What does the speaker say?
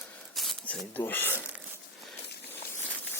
Цей дощ.